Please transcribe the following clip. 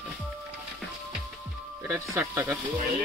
এটা হচ্ছে 60 টাকা।